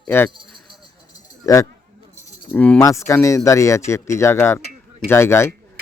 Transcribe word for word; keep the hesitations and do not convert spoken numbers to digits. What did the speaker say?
এক এক মাঝখানে দাঁড়িয়ে আছি একটি জায়গার জায়গায়।